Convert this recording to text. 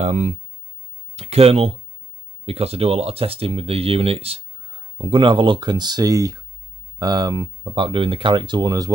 Kernel, because I do a lot of testing with these units. I'm going to have a look and see about doing the character one as well.